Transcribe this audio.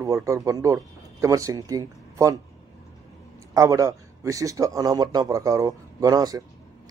વળતર ભંડોળ તેમજ સિંકિંગ ફંડ, આ બધા વિશિષ્ટ અનામતના પ્રકારો ગણાશે.